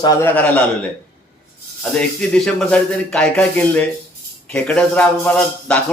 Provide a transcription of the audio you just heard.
साजरा करायला आलेलो आहे. आता 31 डिसेंबरसाठी त्यांनी काय काय केलेलं आहे, खेकड्याचं आम्हाला दाखव.